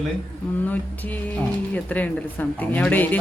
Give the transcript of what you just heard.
300 എത്രയുണ്ടല്ലോ something. ഞാൻ അവിടെ എഴുതി.